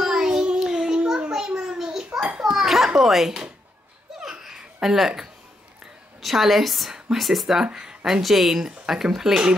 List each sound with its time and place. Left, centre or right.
0.0 s a sound: centre
2.2 s children playing: right
2.5 s children playing: centre
3.0 s speech: centre
4.2 s laughter: centre
4.9 s a woman's voice: centre
7.6 s speech: right